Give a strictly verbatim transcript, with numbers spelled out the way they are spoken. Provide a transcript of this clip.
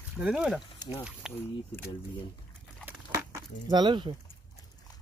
ঢেলে দেবো এটা? না, ওই ইসে ঢালবি। জালের উপরে।